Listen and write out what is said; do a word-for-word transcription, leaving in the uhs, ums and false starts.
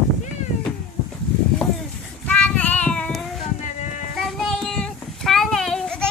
トンネル。トンネル。トンネル。